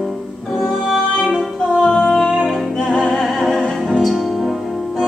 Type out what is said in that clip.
I'm a part of that.